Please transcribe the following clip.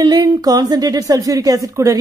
Concentrated sulphuric acid கூட.